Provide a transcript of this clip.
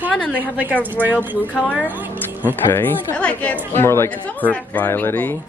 And they have a royal blue color. Okay. I like it. It's cute. More like It's almost like violety.